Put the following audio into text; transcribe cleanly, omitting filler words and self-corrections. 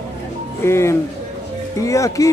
Y aquí.